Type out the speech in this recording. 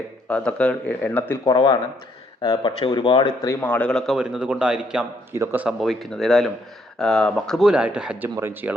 അതൊക്കെ എണ്ണത്തിൽ കുറവാണ്. പക്ഷേ ഒരുപാട് ഇത്രയും ആളുകളൊക്കെ വരുന്നത് കൊണ്ടായിരിക്കാം ഇതൊക്കെ സംഭവിക്കുന്നത്. ഏതായാലും മഖ്ബൂലായിട്ട് ഹജ്ജും ഉംറയും ചെയ്യുക.